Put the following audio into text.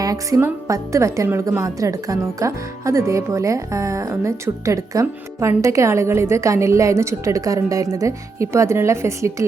Maximum 10 വറ്റൽമുളക് മാത്രം എടുക്കാൻ നോക്കുക. അത് ഇതേപോലെ ഒന്ന് ചുട്ടെടുക്കാം. പണ്ടൊക്കെ ആളുകൾ ഇത് കനലിലായിരുന്നു ചുട്ടെടുക്കാറുണ്ടായിരുന്നത്. ഇപ്പോൾ അതിനുള്ള ഫെസിലിറ്റി.